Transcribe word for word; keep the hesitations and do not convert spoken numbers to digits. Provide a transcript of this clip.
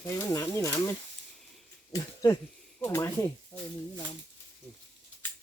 ไข่มันหนามมีหนามไหม ก็ไม่ เออมีน้ำ